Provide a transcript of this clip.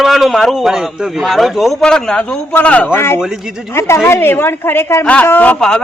કરવાનું મારું પણ એ તો મારું જોવું પડે કે ના જોવું પડે? હવે બોલી દીધું આ તમારું વેવણ ખરેખર હું તો હા, તો.